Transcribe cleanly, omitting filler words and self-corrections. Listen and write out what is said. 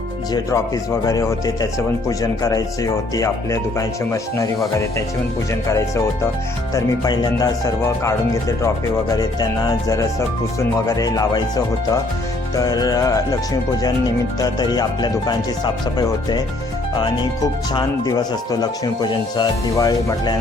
जे ट्रॉफीज वगैरे होते त्याचं पण पूजन करायची होती. आपल्या दुकानाची मशिनरी वगैरे त्याचे पण पूजन करायचं होतं. तर मी पहिल्यांदा सर्व काढून घेतले ट्रॉफी वगैरे, त्यांना जरासं पुसून वगैरे लावायचं होतं. तर लक्ष्मीपूजन निमित्त तरी आपल्या दुकानाची साफसफाई होते आणि खूप छान दिवस असतो लक्ष्मीपूजनचा. दिवाळी म्हटल्यानंतर.